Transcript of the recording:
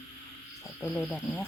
ใส่ไปเลยแบบนี้